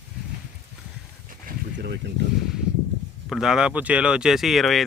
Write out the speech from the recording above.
20 quintal. ఇప్పుడు దాదాపు చేలో వచ్చేసి 25.